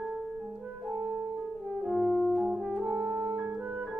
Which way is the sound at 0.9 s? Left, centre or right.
Right.